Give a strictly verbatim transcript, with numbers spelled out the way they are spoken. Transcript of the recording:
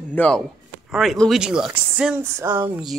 No. Alright, Luigi, look, since, um, you